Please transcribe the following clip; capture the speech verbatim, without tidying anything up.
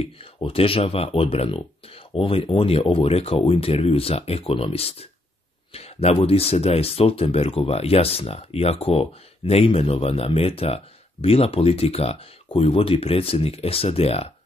Otežava odbranu. Ovaj, on je ovo rekao u intervju za Economist. Navodi se da je Stoltenbergova jasna, iako neimenovana meta bila politika koju vodi predsjednik S A D-a.